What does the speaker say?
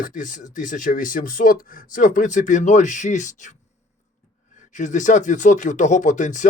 1800, це, в принципі, 0,6, 60% того потенціалу.